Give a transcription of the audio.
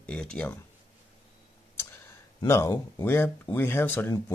8m. Now we have certain